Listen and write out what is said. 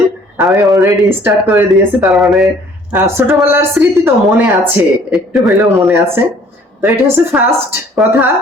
আমি already start করে দিয়েছি, তার মানে ছোটবেলার স্মৃতি তো মনে আছে, একটু হইলেও মনে আছে। তো এটা হচ্ছে ফার্স্ট কথা।